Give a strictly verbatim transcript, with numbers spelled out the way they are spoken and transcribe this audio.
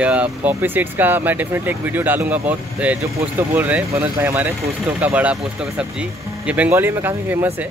Poppy seeds का मैं definitely एक वीडियो डालूंगा। बहुत जो पोस्तो बोल रहे हैं मनोज भाई हमारे, पोस्तो का बड़ा, पोस्तो का सब्जी, ये बंगाली में काफ़ी फेमस है।